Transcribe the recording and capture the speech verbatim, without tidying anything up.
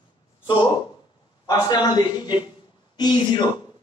So ফার্স্টে আমরা দেখি যে টি জিরো।